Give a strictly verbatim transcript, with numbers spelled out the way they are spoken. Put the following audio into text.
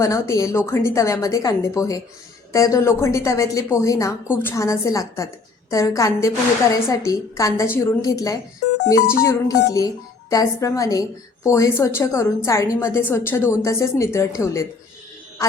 बनवते लोखंडी तव्यामध्ये कांदे पोहे. तर लोखंडी तव्यातले पोहे ना खूप छान असे लागतात. तर कांदे पोहे करायसाठी कांदा चिरून घेतलाय, मिरची चिरून घेतली, त्याचप्रमाणे पोहे स्वच्छ करून चाळणीमध्ये स्वच्छ धुवून तसेच नितळत ठेवलेत.